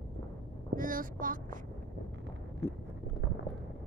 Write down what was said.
The little sparks.